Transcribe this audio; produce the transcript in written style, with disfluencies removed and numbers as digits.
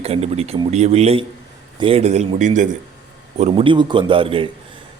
கண்டுபிடிக்க முடியவில்லை. தேடுதல் முடிந்தது. ஒரு முடிவுக்கு வந்தார்கள்.